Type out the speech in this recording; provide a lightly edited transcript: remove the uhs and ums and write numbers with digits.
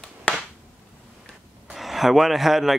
I went ahead and I